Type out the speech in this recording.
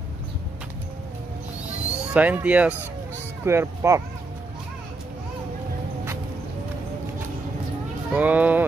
Scientia Square Park. Oh,